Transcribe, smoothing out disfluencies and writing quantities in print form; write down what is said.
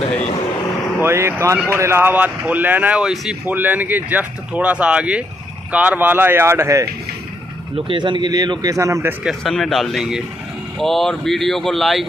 है ये। और ये कानपुर इलाहाबाद फोर लेन है और इसी फोर लेन के जस्ट थोड़ा सा आगे कार वाला यार्ड है। लोकेशन के लिए लोकेशन हम डिस्क्रिप्शन में डाल देंगे। और वीडियो को लाइक।